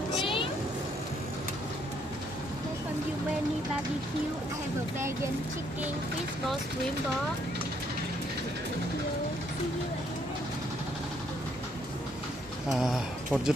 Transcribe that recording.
From you many barbecue. I have a vegan chicken, fish ball, shrimp ball. Thank you. See you again. পর্যটক।